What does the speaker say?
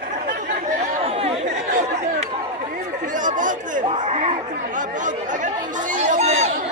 I bought this. I got the receipt up there.